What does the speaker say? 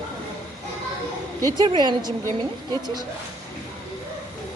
Getir buraya anneciğim gemini. Getir.